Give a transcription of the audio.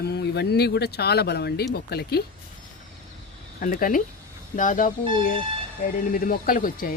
ఇవన్నీ కూడా చాలా బలం అండి మొక్కలకి. అందుకని దాదాపు 7-8 మొక్కలకు వచ్చాయి.